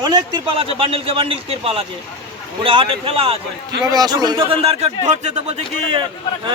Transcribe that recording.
অনেক তিরপাল আছে, বান্ডিলকে বান্ডিল তিরপাল আছে, পুরো হাটে ফেলা আছে। কিভাবে আসলো? যখন দোকানদারকে ধরছে তো বলছে কি।